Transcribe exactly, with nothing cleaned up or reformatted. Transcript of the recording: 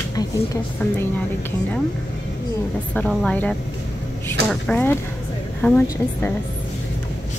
I think it's from the United Kingdom. Ooh, this little light up shortbread. How much is this?